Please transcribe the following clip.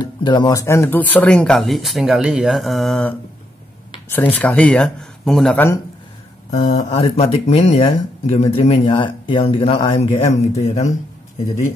Dalam OSN itu sering sekali ya menggunakan arithmetic mean ya, geometry mean ya, yang dikenal AMGM gitu ya kan. Ya, jadi